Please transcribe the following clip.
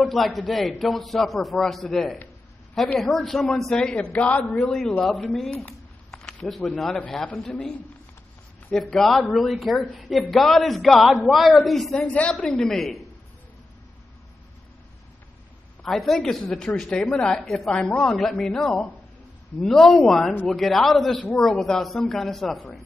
Look like today, don't suffer for us today. Have you heard someone say, if God really loved me, this would not have happened to me? If God really cared, if God is God, why are these things happening to me? I think this is a true statement. If I'm wrong, let me know. No one will get out of this world without some kind of suffering.